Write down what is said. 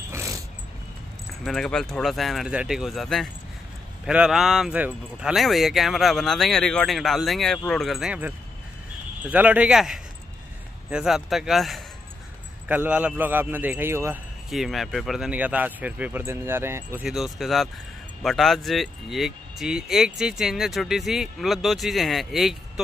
मैंने कहा पहले थोड़ा सा एनर्जेटिक हो जाते हैं, फिर आराम से उठा लेंगे भैया, कैमरा बना देंगे, रिकॉर्डिंग डाल देंगे, अपलोड कर देंगे फिर। तो चलो ठीक है, जैसा अब तक का कल वाला ब्लॉग आपने देखा ही होगा कि मैं पेपर देने गया था, आज फिर पेपर देने जा रहे हैं उसी दोस्त के साथ। बट आज ये एक चीज़ चेंज है छोटी सी, मतलब दो चीज़ें हैं। एक तो